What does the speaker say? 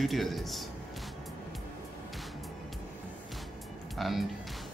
Beauty of this. And